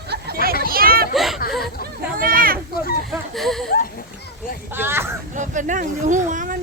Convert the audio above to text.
เจี๊ยบ เราไปนั่งอยู่หัวมัน